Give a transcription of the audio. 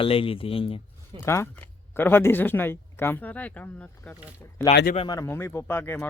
લઈ લીધી અહીંયા. કા કરવા દે જોશના ઈ કામ? જરાય કામ નથી કરવા દેતા. એટલે આજે ભાઈ મારા મમ્મી પપ્પા કે મારા.